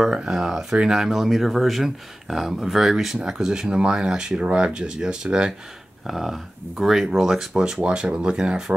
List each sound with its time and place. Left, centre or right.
0.0 s speech: centre